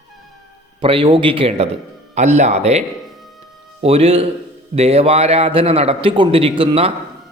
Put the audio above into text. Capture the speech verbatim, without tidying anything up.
പ്രയോഗിക്കേണ്ടത്. അല്ലാതെ ഒരു ദേവാരാധന നടത്തിക്കൊണ്ടിരിക്കുന്ന.